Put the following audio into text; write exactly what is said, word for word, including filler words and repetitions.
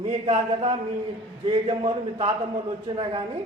మీరు కాదు కదా, మీ జేజమ్మలు మీ తాతమ్మలు వచ్చినా కానీ.